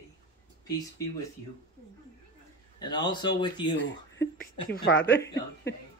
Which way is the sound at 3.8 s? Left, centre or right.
Left.